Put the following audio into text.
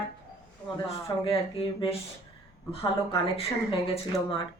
তোমাদের সঙ্গে আর কি বেশ ভালো কানেকশন হয়ে গেছিল মার।